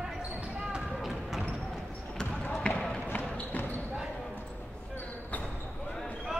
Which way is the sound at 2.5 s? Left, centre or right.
Centre.